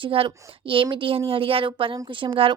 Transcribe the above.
గారు. ఏమిటి అని అడిగారు పరంకుశం గారు.